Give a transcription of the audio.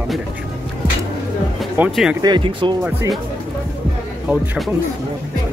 Minute. پہنچے ہاں کتے، I think so. Let's see how it happens.